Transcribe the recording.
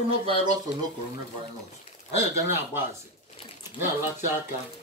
Coronavirus or no coronavirus, anyị ga na-agba asị, na-alachi aka.